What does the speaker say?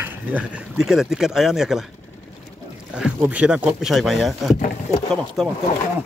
Ya, dikkat et, dikkat, ayağını yakala. O bir şeyden korkmuş hayvan ya. Oh, tamam.